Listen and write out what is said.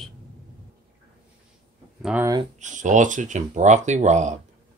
All right, sausage and broccoli rabe.